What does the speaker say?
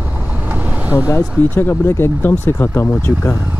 और गाइस पीछे का ब्रेक एकदम से ख़त्म हो चुका है।